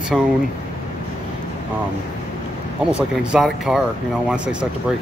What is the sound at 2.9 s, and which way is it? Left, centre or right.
Speech, centre.